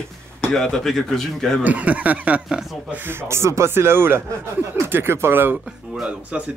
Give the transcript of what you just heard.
Il en a tapé quelques-unes quand même. Qui sont passées par Qui sont passés là-haut, là. Quelque part là-haut. Donc voilà, donc ça c'est